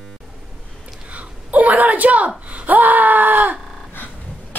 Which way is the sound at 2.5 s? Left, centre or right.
Right.